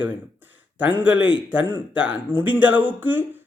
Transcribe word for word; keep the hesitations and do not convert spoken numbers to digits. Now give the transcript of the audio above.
வேண்டும். தங்களை தன் த முடிந்த அளவுக்கு.